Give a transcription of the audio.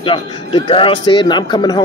The girl said, and I'm coming home.